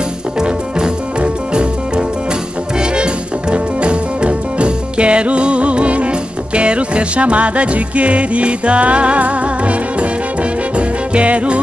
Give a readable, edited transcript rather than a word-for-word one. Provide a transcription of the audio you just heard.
Quero ser chamada de querida. Quero.